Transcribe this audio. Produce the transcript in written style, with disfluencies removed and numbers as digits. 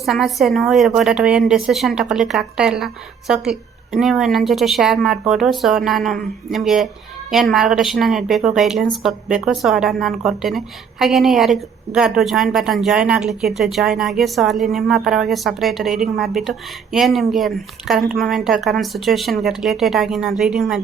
ಸಮಸ್ಯೆ, ನೋವು ಇರ್ಬೋದು ಅಥವಾ ಏನು ಡಿಸಿಷನ್ ತಗೊಳ್ಲಿಕ್ಕೆ ಆಗ್ತಾ ಇಲ್ಲ. ಸೊ ನೀವು ನನ್ನ ಜೊತೆ ಶೇರ್ ಮಾಡ್ಬೋದು. ಸೊ ನಾನು ನಿಮಗೆ ಏನು ಮಾರ್ಗದರ್ಶನ ನೀಡಬೇಕು, ಗೈಡ್ಲೈನ್ಸ್ ಕೊಡಬೇಕು, ಸೊ ಅದನ್ನು ನಾನು ಕೊಡ್ತೇನೆ. ಹಾಗೆಯೇ ಯಾರಿಗಾದರೂ join button join ಆಗಲಿಕ್ಕಿದ್ರೆ join ಆಗಿ. ಸೊ ಅಲ್ಲಿ ನಿಮ್ಮ ಪರವಾಗಿ ಸಪ್ರೇಟ್ ರೀಡಿಂಗ್ ಮಾಡಿಬಿಟ್ಟು ಏನು ನಿಮಗೆ current moment, current ಸಿಚುವೇಶನ್ಗೆ related ಆಗಿ ನಾನು ರೀಡಿಂಗ್ ಮಾಡಿ.